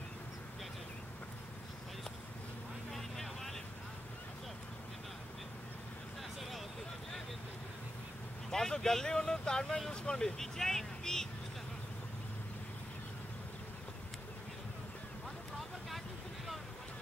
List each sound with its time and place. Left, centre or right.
2.9 s vehicle: centre
8.5 s speech: centre